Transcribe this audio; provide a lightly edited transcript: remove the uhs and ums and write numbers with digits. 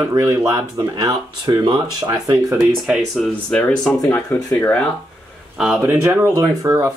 Really labbed them out too much. I think for these cases there is something I could figure out. But in general, doing Freawaruff